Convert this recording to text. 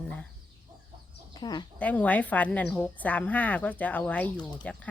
นะ ค่ะ แต่หวยฝันนั่น635ก็จะเอาไว้อยู่จัก